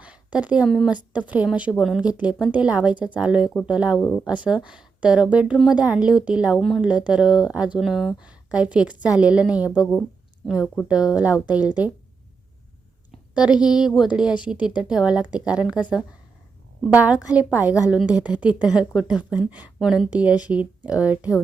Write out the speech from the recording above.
तर ते आम्ही मस्त फ्रेम अशी बनवून घेतली, पण ते लावायचं चालू आहे, कुठं लावू असं. तर बेडरूममध्ये आणली होती, लावू म्हणलं तर अजून काही फिक्स झालेलं नाही आहे, बघू कुठं लावता येईल ते. तर ही गोदडी अशी तिथं ठेवावं लागते, कारण कसं बाळ खाली पाय घालून देतं तिथं कुठं पण, म्हणून ती अशी ठेवून.